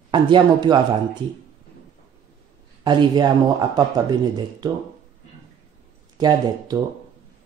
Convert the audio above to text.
Andiamo più avanti. Arriviamo a Papa Benedetto che ha detto: